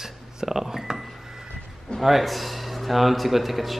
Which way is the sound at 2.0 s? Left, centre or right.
Centre.